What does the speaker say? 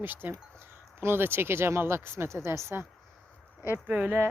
Çekmiştim. Bunu da çekeceğim Allah kısmet ederse. Hep böyle.